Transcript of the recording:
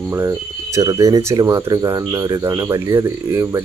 നമ്മൾ ചെറുതേനീച്ചയിൽ മാത്രം കാണുന്ന ഒരിതാണ്. വലിയ.